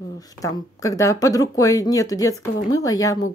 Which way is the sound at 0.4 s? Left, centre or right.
Centre.